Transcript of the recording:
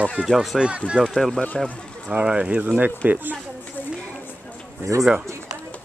Could y'all see? Could y'all tell about that one? All right, here's the next pitch. Here we go.